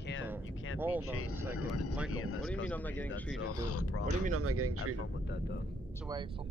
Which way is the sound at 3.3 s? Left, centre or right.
Left.